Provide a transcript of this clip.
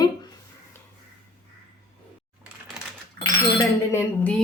చూడండి, నేను.